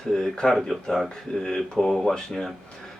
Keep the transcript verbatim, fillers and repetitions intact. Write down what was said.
Cardio, tak, po właśnie.